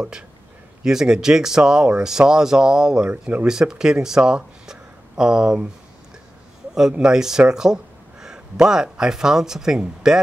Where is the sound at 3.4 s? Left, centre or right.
Centre.